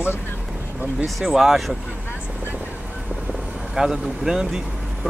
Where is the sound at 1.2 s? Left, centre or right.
Centre.